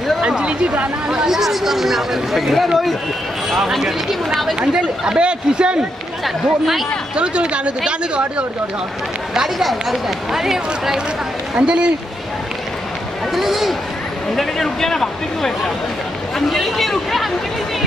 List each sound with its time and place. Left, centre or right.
0.4 s speech: right
1.3 s speech: centre
4.6 s speech: right
6.2 s speech: centre
7.2 s speech: right
9.6 s speech: centre
11.5 s speech: right
13.3 s speech: centre
14.3 s speech: centre